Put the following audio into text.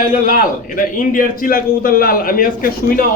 হলো লাল, এটা ইন্ডিয়ার চিলা কবুতর লাল। আমি আজকে শুই না।